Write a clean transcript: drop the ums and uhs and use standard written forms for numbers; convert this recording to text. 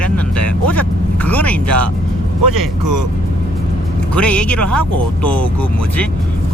했는데 어제 그거는 이제 어제 그래 얘기를 하고 또 그 뭐지?